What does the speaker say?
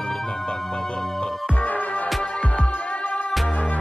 (no speech)